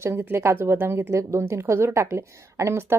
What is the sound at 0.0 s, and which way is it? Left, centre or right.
Speech, right.